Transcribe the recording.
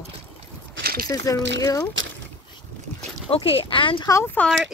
This is the real. Okay, and how far